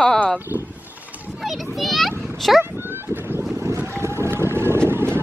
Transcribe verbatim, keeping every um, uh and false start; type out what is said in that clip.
Can you see it? Sure.